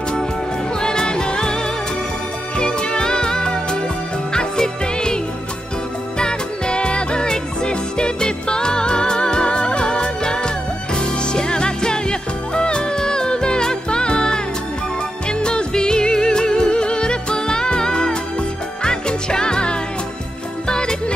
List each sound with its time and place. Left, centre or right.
0.7 s music: left